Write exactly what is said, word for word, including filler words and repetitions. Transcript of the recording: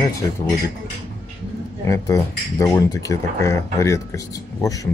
Знаете, это водик. Это довольно-таки такая редкость. В общем,